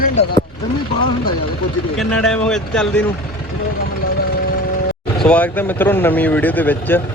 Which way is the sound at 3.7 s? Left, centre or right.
Left.